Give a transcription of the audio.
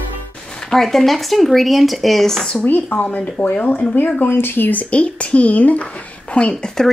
All right, the next ingredient is sweet almond oil, and we are going to use 18.3